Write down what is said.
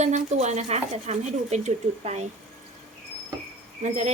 ทั้งตัวนะคะ จะทำให้ดูเป็นจุดๆไป มันจะได้